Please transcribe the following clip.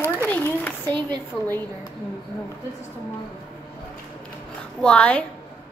We're gonna use it, save it for later. No, this is tomorrow. Why?